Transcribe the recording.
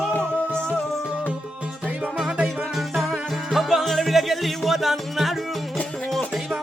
దైవమా దైవానందానా. అడవిలోకెళ్ళి పోతానున్నాడు.